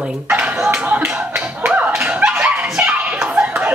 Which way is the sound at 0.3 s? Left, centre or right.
Right.